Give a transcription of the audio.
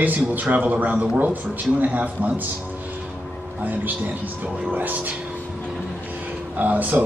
Casey will travel around the world for 2.5 months. I understand he's going west. So